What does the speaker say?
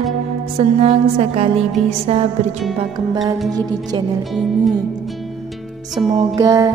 Senang sekali bisa berjumpa kembali di channel ini. Semoga